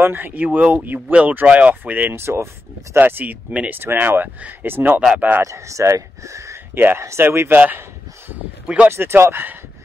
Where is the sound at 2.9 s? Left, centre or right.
Right.